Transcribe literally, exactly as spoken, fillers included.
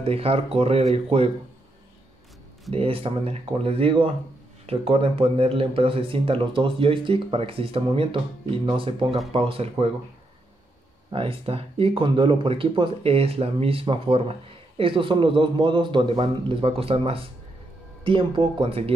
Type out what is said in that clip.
Dejar correr el juego de esta manera. Como les digo, recuerden ponerle un pedazo de cinta a los dos joysticks para que se exista movimiento y no se ponga pausa el juego. Ahí está. Y con duelo por equipos es la misma forma. Estos son los dos modos donde van, les va a costar más tiempo conseguir.